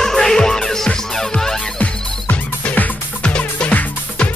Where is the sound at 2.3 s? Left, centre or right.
Left.